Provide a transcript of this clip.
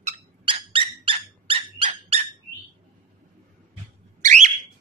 (no speech)